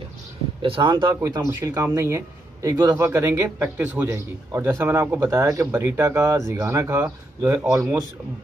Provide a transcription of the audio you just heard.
आसान था, कोई इतना मुश्किल काम नहीं है, एक दो दफ़ा करेंगे प्रैक्टिस हो जाएगी। और जैसा मैंने आपको बताया कि बरीटा का, जिगाना का जो है ऑलमोस्ट।